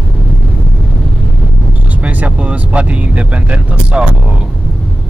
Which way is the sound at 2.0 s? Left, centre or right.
Right.